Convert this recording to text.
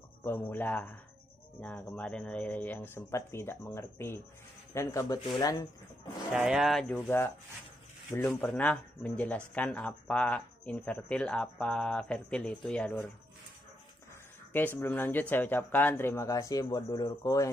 pemula. Nah, kemarin ada yang sempat tidak mengerti dan kebetulan saya juga belum pernah menjelaskan apa infertil, apa fertil itu ya lur. Oke, sebelum lanjut saya ucapkan terima kasih buat dulurku yang